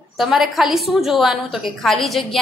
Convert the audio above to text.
તમારે ખાલી શું જોવાનું? તો કે ખાલી જગ્યા.